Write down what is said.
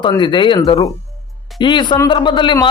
ತಂದಿದೆ ಎಂದರು. ಈ ಸಂದರ್ಭದಲ್ಲಿ.